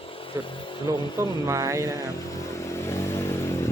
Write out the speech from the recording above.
จุดลงต้นไม้นะครับ